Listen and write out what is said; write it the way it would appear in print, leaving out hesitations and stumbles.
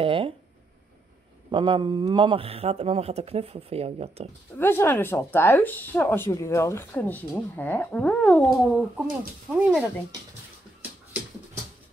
Hè? Mama gaat de knuffel voor jou jatten. We zijn dus al thuis, zoals jullie wellicht kunnen zien. Hè? Oeh, kom hier met dat ding.